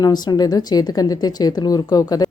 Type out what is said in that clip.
అవసరం లేదు, చేతికి అందితే చేతులు ఊరుకోవు కదా.